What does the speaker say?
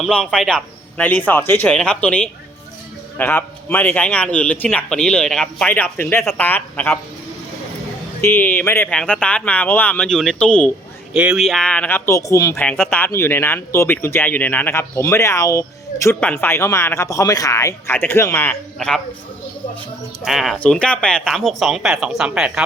ำรองไฟดับในรีสอร์ทเฉยๆนะครับ ตัวนี้ นะครับ ไม่ได้ใช้งานอื่นหรือที่หนักกว่านี้เลยนะครับ ไฟดับถึงได้สตาร์ทนะครับ ที่ไม่ได้แผงสตาร์ทมาเพราะว่ามันอยู่ในตู้ AVR นะครับ ตัวคุมแผงสตาร์ทมันอยู่ในนั้น ตัวบิดกุญแจอยู่ในนั้นนะครับ ผมไม่ได้เอาชุดปั่นไฟเข้ามานะครับ เพราะเขาไม่ขายขายแต่เครื่องมานะครับ 0983628238 ครับ